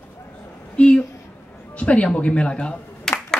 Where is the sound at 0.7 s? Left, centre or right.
Centre.